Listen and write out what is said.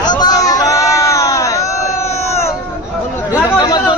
धक्का मत दो।